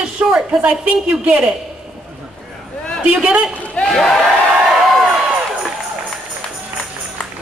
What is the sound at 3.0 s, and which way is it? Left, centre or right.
Speech, right.